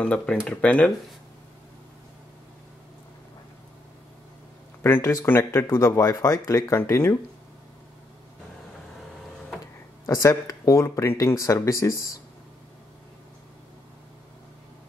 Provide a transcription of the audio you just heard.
On the printer panel. Printer is connected to the Wi-Fi. Click continue. Accept all printing services.